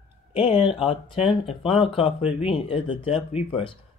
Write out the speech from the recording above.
And our 10th and final card for the reading is the Death Reverse.